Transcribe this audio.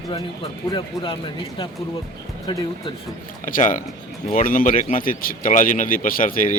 કરવાની ઉપર પૂરેપૂરા અમે નિષ્ઠાપૂર્વક ખડી ઉતરશું. અચ્છા, વોર્ડ નંબર 1માંથી જ તળાજી નદી પસાર થઈ રહી.